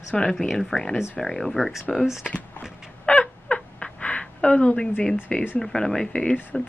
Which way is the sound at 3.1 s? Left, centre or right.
Left.